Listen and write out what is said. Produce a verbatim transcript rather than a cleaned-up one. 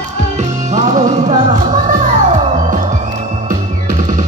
바보인가 봐. 한 번 더.